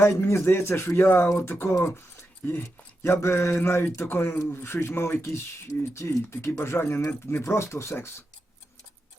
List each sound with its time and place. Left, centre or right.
0.0 s speech: left
2.6 s speech: left